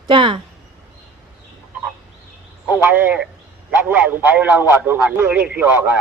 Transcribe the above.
จ้า ของไผหลักร้อยของไผรางวัลตรงหัน มื้อเลขสิออกอะ